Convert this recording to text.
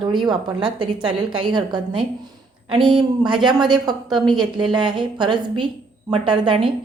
तांदूळही वापरला तरी चालेल, काही हरकत नाही. आणि भाज्यामध्ये फक्त मी घेतलेलं आहे फरसबी, मटारदाणे.